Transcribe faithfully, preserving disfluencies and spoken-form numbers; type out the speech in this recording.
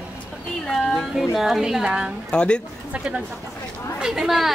Okay lang. Okay lang. Okay lang. Oh, dit Sakit lang sa Ma.